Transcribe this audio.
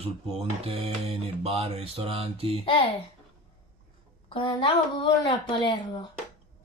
Sul ponte, nei bar, nei ristoranti. Quando andavamo proprio noi a Palermo.